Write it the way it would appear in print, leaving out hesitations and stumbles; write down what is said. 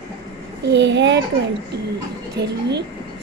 ये है 23।